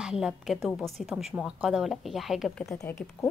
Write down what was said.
سهلة بجد وبسيطة، مش معقدة ولا اي حاجة، بجد هتعجبكم.